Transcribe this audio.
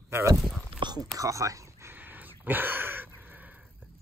All right. Oh, God.